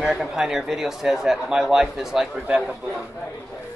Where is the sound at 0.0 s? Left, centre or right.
Centre.